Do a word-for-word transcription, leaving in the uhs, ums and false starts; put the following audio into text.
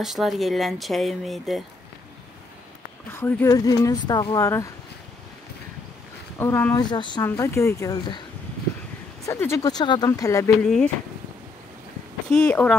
Daşlar yellənçəyim idi. Bax, o gördüyünüz dağları, oranı öz aşanda Göygöldür. Sadəcə qoçaq adam tələb eləyir ki, oranı.